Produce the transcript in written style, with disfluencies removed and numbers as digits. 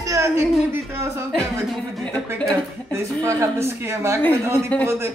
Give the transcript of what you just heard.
Ja, ik moet die trouwens ook hebben. Ik hoef het niet te pikken. Deze vrouw gaat me skeer maken met al die producten.